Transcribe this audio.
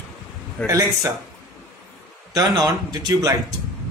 Alexa, turn on the tube light.